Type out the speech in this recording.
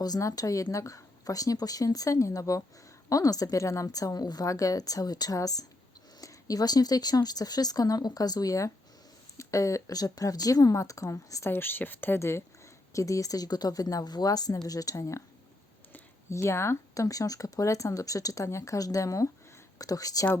Oznacza jednak właśnie poświęcenie, no bo ono zabiera nam całą uwagę, cały czas. I właśnie w tej książce wszystko nam ukazuje, że prawdziwą matką stajesz się wtedy, kiedy jesteś gotowy na własne wyrzeczenia. Ja tą książkę polecam do przeczytania każdemu, kto chciałby.